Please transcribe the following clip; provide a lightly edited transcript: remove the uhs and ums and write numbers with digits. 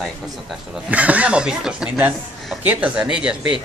Tájékoztatást adott. Mondom, nem a biztos minden. A 2004-es B.